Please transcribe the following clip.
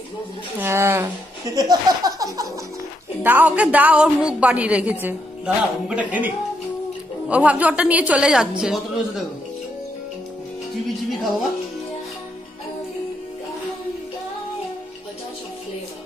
হ্যাঁ দাও ওকে, দাও, ওর মুখ বাড়িয়ে রেখেছে। দাঁড়া, মুখটা খেয়ে নি। ও ভাবছে ওটা নিয়ে চলে যাচ্ছে। কত রয়েছে দেখো, চিবি চিবি খাবো।